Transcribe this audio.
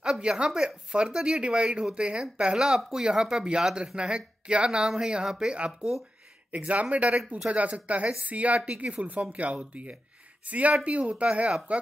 अब यहाँ पे फर्दर ये डिवाइड होते हैं। पहला आपको यहाँ पे अब याद रखना है क्या नाम है, यहाँ पे आपको एग्जाम में डायरेक्ट पूछा जा सकता है सीआरटी की फुल फॉर्म क्या होती है। सीआरटी होता है आपका।